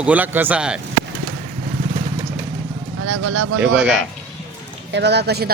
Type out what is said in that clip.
गोला कसा आहे? आता गोला हे बघा. हे बघा कशी.